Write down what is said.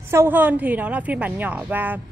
Sâu hơn thì nó là phiên bản nhỏ và.